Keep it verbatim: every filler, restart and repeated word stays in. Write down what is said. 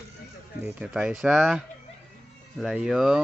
Dito tayo sa Layong.